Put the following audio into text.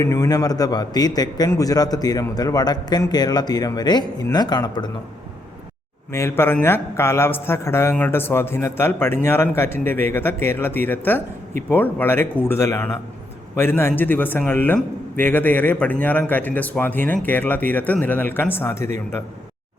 ന്യൂനമർദ്ദപാത്തി തെക്കൻ ഗുജറാത്ത് തീരം മുതൽ വടക്കൻ കേരള തീരം വരെ ഇന്ന് കാണപ്പെടുന്നു. മേൽപ്പറഞ്ഞ കാലാവസ്ഥാ ഘടകങ്ങളുടെ സ്വാധീനത്താൽ പടിഞ്ഞാറൻ കാറ്റിന്റെ വേഗത കേരള തീരത്ത് ഇപ്പോൾ വളരെ കൂടുതലാണ്. വരുന്ന 5 ദിവസങ്ങളിലും വേഗതയേറിയ പടിഞ്ഞാറൻ കാറ്റിന്റെ സ്വാധീനം കേരള തീരത്ത് നിലനിൽക്കാൻ സാധ്യതയുണ്ട്.